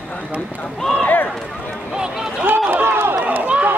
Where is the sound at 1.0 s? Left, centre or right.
Left.